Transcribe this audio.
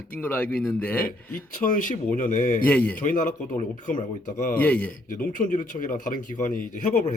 바뀐 걸로 알고 있는데. 네, 2015년에 예, 예. 저희 나라 것도 원래 오피컴을 알고 있다가 예, 예. 이제 농촌진흥청이랑 다른 기관이 이제 협업을.